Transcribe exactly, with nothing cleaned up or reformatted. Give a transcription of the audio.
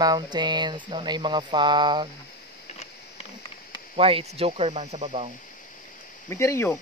Mountains, no, na yung mga fog. Why? It's Joker man sa babaw. Minterio.